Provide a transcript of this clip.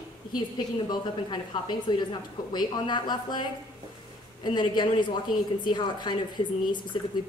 He's picking them both up and kind of hopping so he doesn't have to put weight on that left leg. And then again, when he's walking, you can see how it kind of, his knee specifically.